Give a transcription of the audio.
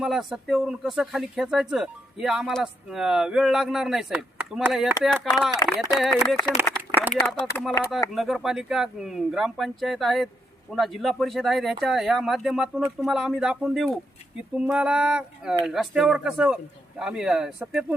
तुम्हाला सत्तेवरून कसं खाली खेचायचं हे आम्हाला वेळ लागणार नाही साहेब. तुम्हाला येत्या ह्या इलेक्शन म्हणजे आता तुम्हाला आता नगरपालिका, ग्रामपंचायत आहेत, पुन्हा जिल्हा परिषद आहेत, या माध्यमातूनच तुम्हाला आम्ही दाखवून देऊ की तुम्हाला रस्त्यावर कसं आम्ही सत्तेतून.